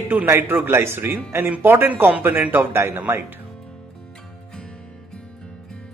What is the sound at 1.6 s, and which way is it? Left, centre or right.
Speech, right.